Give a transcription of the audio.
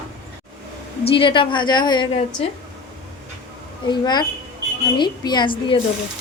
জিরেটা ভাজা হয়ে গেছে, এইবার আমি পেঁয়াজ দিয়ে দেবো।